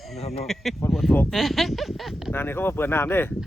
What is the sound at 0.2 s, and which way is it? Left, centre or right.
Speech, left.